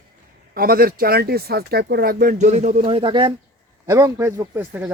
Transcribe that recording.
আমাদের চ্যানেলটি সাবস্ক্রাইব করে রাখবেন যদি নতুন হয়ে থাকেন, এবং ফেসবুক পেজ থেকে।